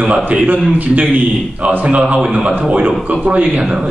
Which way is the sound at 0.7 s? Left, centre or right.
Right.